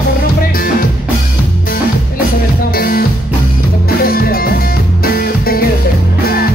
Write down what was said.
Por nombre, y les aventamos lo que ustedes quieran, ¿no? ¿Qué quieren?